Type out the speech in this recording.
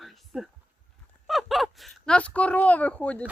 Нас корови ходять.